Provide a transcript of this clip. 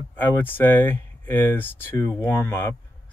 I would say is to warm up.